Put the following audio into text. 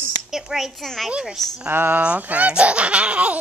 It writes in my purse. Oh, okay.